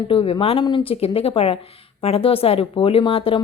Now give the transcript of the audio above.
విమానం నుంచి కిందకి పడదోశారు. పోలి మాత్రం.